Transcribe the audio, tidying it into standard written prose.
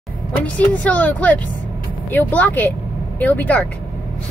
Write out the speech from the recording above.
When you see the solar eclipse, it'll block it. It'll be dark.